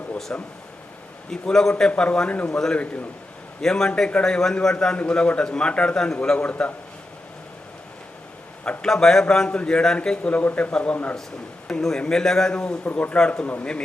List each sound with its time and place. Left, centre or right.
0.3 s speech: left
1.3 s a man's voice: centre
1.9 s speech: left
2.5 s a man's voice: centre
2.7 s speech: left
3.6 s a man's voice: centre
8.8 s a man's voice: centre
9.5 s speech: left
10.3 s speech: left
11.7 s a man's voice: centre
12.8 s speech: left
13.1 s a man's voice: centre
13.4 s speech: left